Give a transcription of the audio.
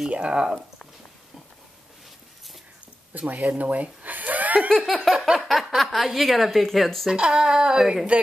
Was my head in the way? You got a big head, Sue. Okay. The